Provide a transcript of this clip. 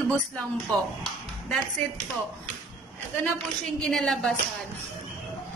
Pulbos lang po. That's it po. Ito na po siya yung kinalabasan.